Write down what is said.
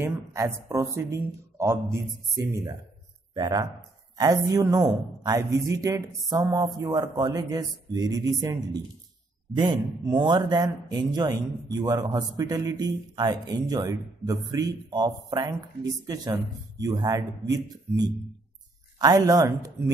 As proceeding of this seminar. Para. As you know, I visited some of your colleges very recently. Then, more than enjoying your hospitality, I enjoyed the free of frank discussion you had with me. I learned.